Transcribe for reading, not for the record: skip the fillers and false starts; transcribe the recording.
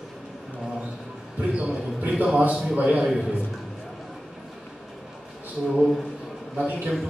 Preetham, I think Preetham asked me, why are you here? So nothing came to